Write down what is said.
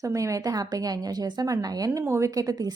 So మేమైతే హ్యాపీగా enjoy చేసాం. అండ్ నయన్ని మూవీకి అయితే.